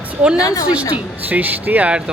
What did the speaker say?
ওর নাম সৃষ্টি। সৃষ্টি আর।